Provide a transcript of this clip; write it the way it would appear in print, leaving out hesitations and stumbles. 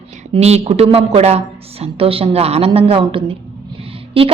నీ కుటుంబం కూడా సంతోషంగా ఆనందంగా ఉంటుంది. ఇక.